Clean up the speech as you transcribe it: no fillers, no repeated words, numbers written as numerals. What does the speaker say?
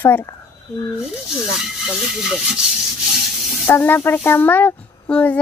ନା, ତମେ ଯିବନି। ତମେ ପରେ କାମ ମୁଁ।